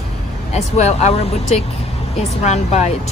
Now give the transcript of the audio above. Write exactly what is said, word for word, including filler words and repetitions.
As well, our boutique is run by